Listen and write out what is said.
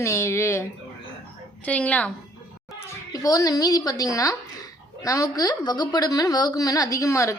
17. சரிங்களா? இப்போது இந்த மீதி பார்த்திங்கன்னா நமக்கு வகுப்படும் எண் வகுக்கும் எண் அதிகமாக இருக்குது.